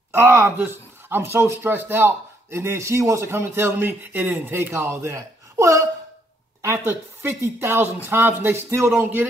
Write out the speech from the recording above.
I'm so stressed out. And then she wants to come and tell me it didn't take all that. Well, after 50,000 times and they still don't get